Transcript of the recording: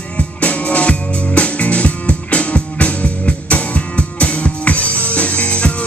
(no speech)